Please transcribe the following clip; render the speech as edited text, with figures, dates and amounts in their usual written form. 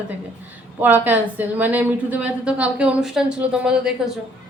থেকে পড়া ক্যান্সেল। মানে মিঠুদের বাড়িতে তো কালকে অনুষ্ঠান ছিল, তোমরা তো দেখেছো।